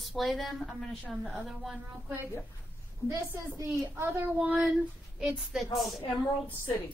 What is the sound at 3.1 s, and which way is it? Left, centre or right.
Speech, right.